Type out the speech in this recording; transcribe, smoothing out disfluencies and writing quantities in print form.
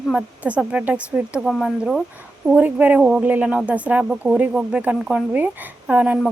ಮತ್ತು ಸಪ್ರೇಟಾಗಿ ಸ್ವೀಟ್ ತೊಗೊಂಬಂದರು. ಊರಿಗೆ ಬೇರೆ ಹೋಗಲಿಲ್ಲ ನಾವು. ದಸರಾ ಹಬ್ಬಕ್ಕೆ ಊರಿಗೆ ಹೋಗ್ಬೇಕು ಅಂದ್ಕೊಂಡ್ವಿ. ನನ್ನ.